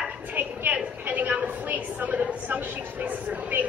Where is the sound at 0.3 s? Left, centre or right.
Right.